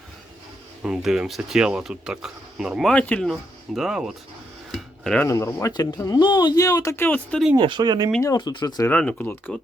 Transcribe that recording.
Дивимося, тіло тут так нормательно, да, от. Реально нормательно. Ну, є отаке от старіння, що я не міняв тут, що це реально колодки. От.